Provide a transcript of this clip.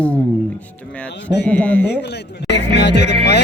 Next match. Match అయితే.